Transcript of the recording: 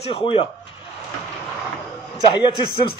خويا، تحياتي السمس.